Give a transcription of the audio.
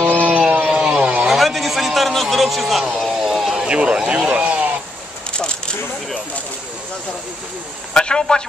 Проведені санітарно-оздоровчі заходи. Юра, Юра. А що ми бачимо?